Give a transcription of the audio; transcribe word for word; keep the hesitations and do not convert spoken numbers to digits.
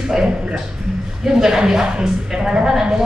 Kok ya? Enggak. Dia bukan anjing agresif. Kadang-kadang kan ada.